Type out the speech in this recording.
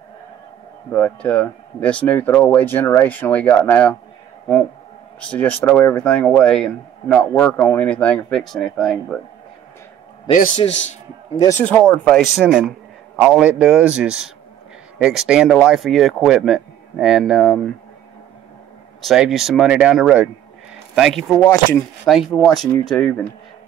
But this new throwaway generation we got now wants to just throw everything away and not work on anything or fix anything. But this is hard facing, and all it does is extend the life of your equipment and save you some money down the road. Thank you for watching. Thank you for watching, YouTube, and